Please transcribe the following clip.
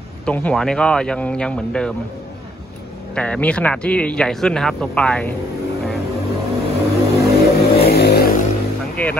ตรงหัวนี่ก็ยังเหมือนเดิม แต่มีขนาดที่ใหญ่ขึ้นนะครับ ตัวปลาย นะ สังเกต